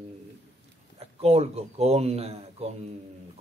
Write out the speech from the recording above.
Accolgo con